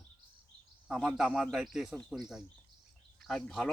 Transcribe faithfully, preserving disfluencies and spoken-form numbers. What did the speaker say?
আমার আমার দায়িত্বে এসব করি কাজ কাজ ভালো।